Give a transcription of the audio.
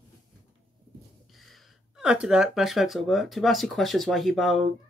After that, flashback's over. Tomasu questions why he borrowed